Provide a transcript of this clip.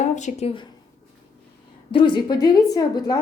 Красавчиків. Друзі, подивіться, будь ласка.